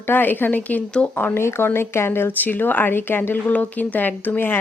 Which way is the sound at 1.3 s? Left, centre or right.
Left.